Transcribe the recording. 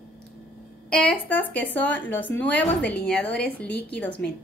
Estos que son los nuevos delineadores líquidos.